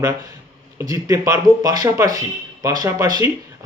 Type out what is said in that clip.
জিততে পারবো। পাশাপাশি।